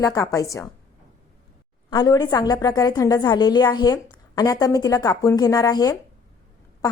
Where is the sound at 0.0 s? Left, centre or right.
Centre.